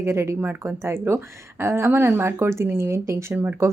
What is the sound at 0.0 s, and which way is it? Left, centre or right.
A woman's voice, right.